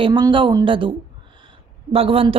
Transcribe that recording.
క్షేమంగా ఉండదు. భగవంతుడు.